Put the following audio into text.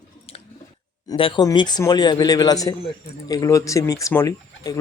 দেখো, mix Moli available আছে। এগুলো হচ্ছে মিক্স মলি। এগুলো।